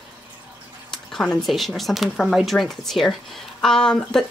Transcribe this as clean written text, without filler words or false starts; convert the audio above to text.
Condensation or something from my drink that's here. But